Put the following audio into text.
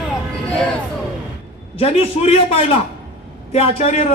ज्यांनी सूर्य पाहिला ते आचार्य.